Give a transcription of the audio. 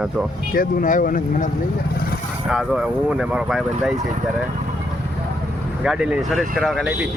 તો કેદું આવ્યો નથી, મને જ લઈ લે. હા, તો હું ને મારો ભાઈ બંધ જાય છે અત્યારે ગાડી લઈને સર્વિસ કરાવવા લઈ.